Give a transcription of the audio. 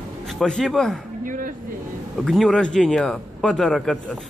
Спасибо. К дню рождения. К дню рождения подарок от